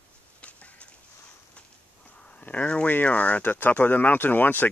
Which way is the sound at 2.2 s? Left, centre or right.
Left.